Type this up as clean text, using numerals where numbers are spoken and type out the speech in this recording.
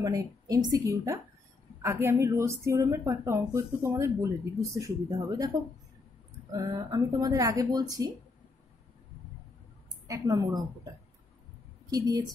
মানে এমসিকিউটা। আগে আমি রোলস থিওরেমের কয়েকটা অঙ্ক একটু তোমাদের বলে দিই, বুঝতে সুবিধা হবে। দেখো, আমি তোমাদের আগে বলছি 1 নম্বর অঙ্কটা কি দিয়েছে।